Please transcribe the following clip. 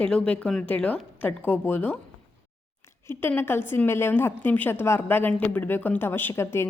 ತೆಳು ಬೇಕು ಅಂದರೆ ತೆಳು ತಟ್ಕೋಬೋದು. ಹಿಟ್ಟನ್ನು ಕಲಸಿದ ಮೇಲೆ ಒಂದು 10 ನಿಮಿಷ ಅಥವಾ ಅರ್ಧ ಗಂಟೆ ಬಿಡಬೇಕು ಅಂತ ಅವಶ್ಯಕತೆ.